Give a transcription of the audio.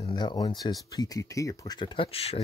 And that one says PTT, or push to touch, I